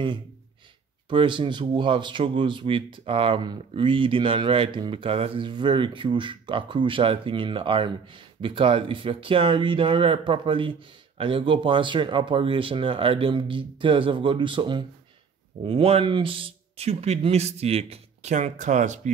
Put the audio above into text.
Persons who have struggles with reading and writing, because that is very a crucial thing in the army. Because if you can't read and write properly and you go up on a certain operation or them tells you go do something, one stupid mistake can cause people.